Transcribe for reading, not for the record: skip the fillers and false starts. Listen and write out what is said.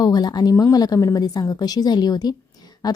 खाऊ घाला आणि मग मला कमेंटमध्ये सांगा कशी झाली होती. आता.